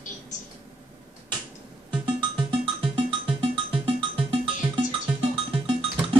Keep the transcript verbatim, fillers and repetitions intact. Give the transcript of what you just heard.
Eighty. And thirty-four.